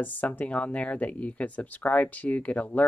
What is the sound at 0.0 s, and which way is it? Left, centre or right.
Speech, left.